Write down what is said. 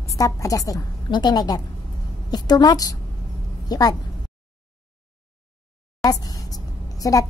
Stop adjusting. Maintain like that. If too much, you add. Just so that.